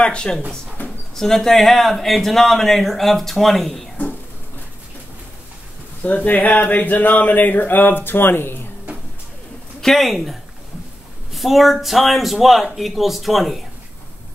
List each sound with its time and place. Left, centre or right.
0.0 s speech: centre
0.8 s speech: centre
6.0 s speech: left
9.8 s speech: centre
11.3 s speech: centre